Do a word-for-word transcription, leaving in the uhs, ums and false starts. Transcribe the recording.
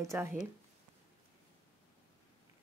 आहे.